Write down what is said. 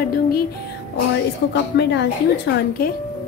दूँगी और इसको कप में डालती हूँ छान के।